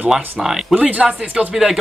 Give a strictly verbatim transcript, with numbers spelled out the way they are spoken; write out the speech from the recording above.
Last night. With Leeds United, it's got to be their